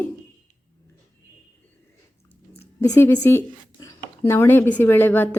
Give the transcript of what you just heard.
ಬಿಸಿ ಬಿಸಿ ನವಣೆ ಬಿಸಿಬೇಳೆಬಾತ್.